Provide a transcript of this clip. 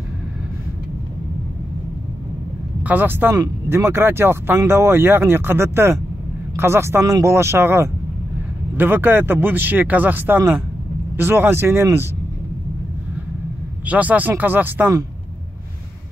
Қазақстан демократиялық таңдауы, яғни ҚДТ, Қазақстанның болашағы. ДВК – это будущее Казахстана. Біз оған сенеміз. Жасасын Қазақстан!